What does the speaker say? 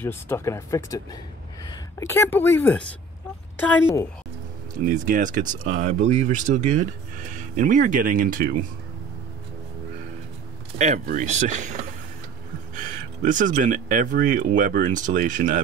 Just stuck and I fixed it. I can't believe this. Tiny hole. And these gaskets, I believe, are still good. And we are getting into every this has been every Weber installation I've